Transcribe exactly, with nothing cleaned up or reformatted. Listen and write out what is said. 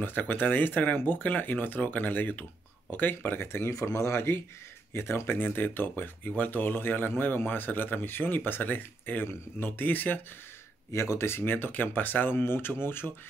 Nuestra cuenta de Instagram, búsquenla, y nuestro canal de YouTube, ¿ok? Para que estén informados allí y estemos pendientes de todo. Pues igual todos los días a las nueve vamos a hacer la transmisión y pasarles eh, noticias y acontecimientos que han pasado mucho, mucho.